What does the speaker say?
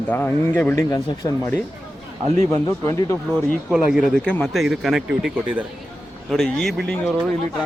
ಹಂಗೆ building construction ಮಾಡಿ ಅಲ್ಲಿ ಬಂದು 22 ಫ್ಲೋರ್ ಈಕ್ವಲ್ ಆಗಿರೋದಕ್ಕೆ ಮತ್ತೆ ಇದು ಕನೆಕ್ಟಿವಿಟಿ ಕೊಟ್ಟಿದ್ದಾರೆ ನೋಡಿ. ಈ ಬಿಲ್ಡಿಂಗ್ ಅವರು ಇಲ್ಲಿ.